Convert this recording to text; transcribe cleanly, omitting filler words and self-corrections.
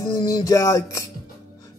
Minjaki.